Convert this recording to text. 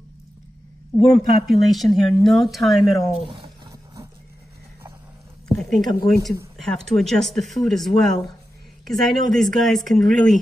Worm population here, no time at all. I think I'm going to have to adjust the food as well, because I know these guys can really